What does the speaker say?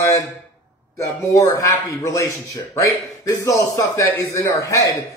a more happy relationship, right? This is all stuff that is in our head.